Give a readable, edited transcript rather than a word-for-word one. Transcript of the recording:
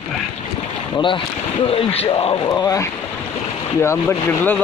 അവിടെ എന്താ കിട്ടില്ല.